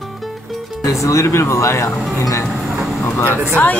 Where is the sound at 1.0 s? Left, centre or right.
Left.